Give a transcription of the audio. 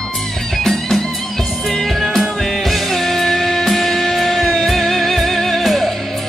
(no speech)